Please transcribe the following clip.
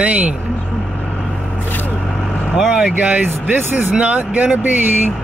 All right, guys, this is not gonna be